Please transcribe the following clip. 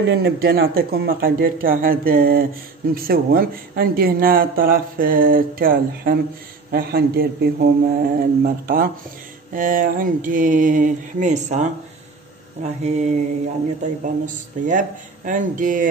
نبدا نعطيكم مقادير تاع هذا المثوم. عندي هنا طرف تاع اللحم راح ندير بهم المرقه. عندي حميصه راهي يعني طيبة نص طياب. عندي.